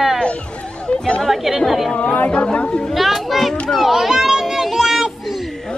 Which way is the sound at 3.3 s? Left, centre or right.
Centre.